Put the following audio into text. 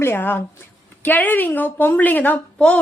இல்லையா? கிழவிங்க பொம்பளைங்க தான்.